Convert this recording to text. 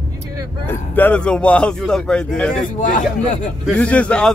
You hear that, bro? That is a wild stuff right there. That's wild. You just the other.